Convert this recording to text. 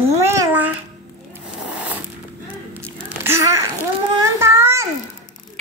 Merah. Kak, mau nonton.